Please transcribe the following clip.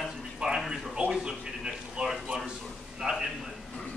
And refineries are always located next to large water sources, not inland.